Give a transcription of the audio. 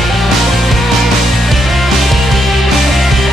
(no speech)